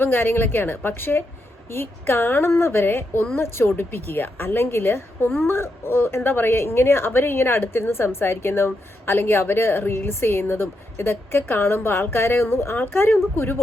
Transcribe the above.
കാര്യങ്ങളൊക്കെയാണ്. പക്ഷേ ഈ കാണുന്നവരെ ഒന്ന് ചൊടിപ്പിക്കുക, അല്ലെങ്കിൽ ഒന്ന് എന്താ പറയുക, ഇങ്ങനെ അവരെ ഇങ്ങനെ അടുത്തിരുന്ന് സംസാരിക്കുന്നതും അല്ലെങ്കിൽ അവര് റീൽസ് ചെയ്യുന്നതും ഇതൊക്കെ കാണുമ്പോൾ ആൾക്കാരെ ഒന്ന് കുരു.